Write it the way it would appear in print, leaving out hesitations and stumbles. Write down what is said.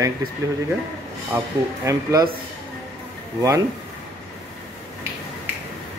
Display हो जाएगा आपको M+1।